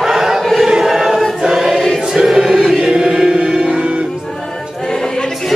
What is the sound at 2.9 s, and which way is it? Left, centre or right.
Music, right.